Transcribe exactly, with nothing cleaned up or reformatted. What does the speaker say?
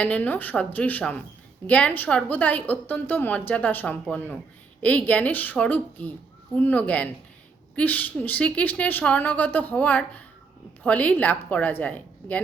জ্ঞানেন সদৃশম। জ্ঞান সর্বদাই অত্যন্ত মর্যাদা সম্পন্ন। এই জ্ঞানের স্বরূপ কি? পূর্ণ জ্ঞান কৃষ্ণ শ্রীকৃষ্ণের শরণাগত হওয়ার ফলেই লাভ করা যায়। জ্ঞান।